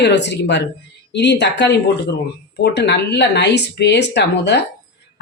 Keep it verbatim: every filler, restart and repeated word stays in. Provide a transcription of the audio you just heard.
வச்சுருக்கேன் பாரு, இதையும் தக்காளியும் போட்டுக்கிருவோம். போட்டு நல்லா நைஸ் பேஸ்ட்டாக முத.